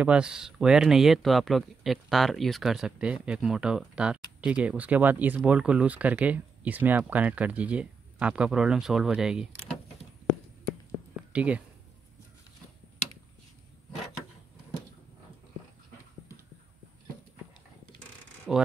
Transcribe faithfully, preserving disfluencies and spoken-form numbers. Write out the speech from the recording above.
पास wire नहीं है तो आप लोग एक तार यूज़ कर सकते हैं, एक मोटा तार, ठीक है। उसके बाद इस बोल्ट को लूज़ करके इसमें आप कनेक्ट कर दीजिए, आपका प्रॉब्लम सॉल्व हो जाएगी, ठीक है। और।